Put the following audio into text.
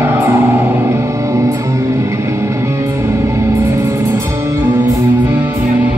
(no speech)